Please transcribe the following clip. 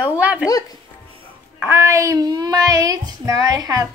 11. Look. I might not have.